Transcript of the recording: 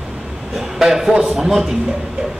By a force, one more thing.